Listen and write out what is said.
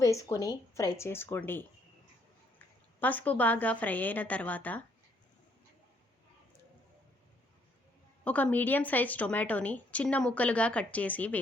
వేసుకొని ఫ్రై చేసుకోండి. పసుపు బాగా ఫ్రై అయిన తర్వాత ఒక మీడియం సైజ్ టొమాటోని చిన్న ముక్కలుగా కట్ చేసి.